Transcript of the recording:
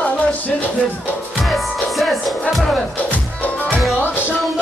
Aşıktır. Ses, ses, hep beraber. Ay akşam.